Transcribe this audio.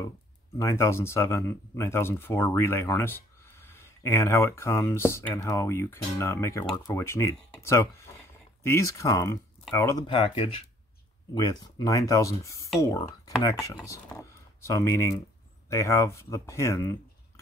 9007, 9004 relay harness and how it comes and how you can make it work for what you need. So these come out of the package with 9004 connections. So meaning they have the pin